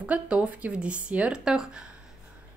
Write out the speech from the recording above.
В готовке, в десертах.